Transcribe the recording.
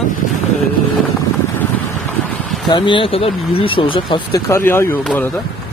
Terminale kadar bir yürüyüş olacak. Hafif de kar yağıyor bu arada.